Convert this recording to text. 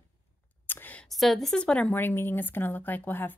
So this is what our morning meeting is going to look like. We'll have